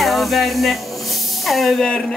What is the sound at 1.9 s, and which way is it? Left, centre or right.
Speech, left.